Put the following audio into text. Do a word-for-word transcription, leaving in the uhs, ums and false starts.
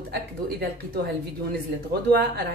تأكدوا إذا لقيتوها الفيديو نزلت غدوه.